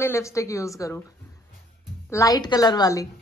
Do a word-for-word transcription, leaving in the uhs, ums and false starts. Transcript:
Lipstick use करूं, light colour वाली।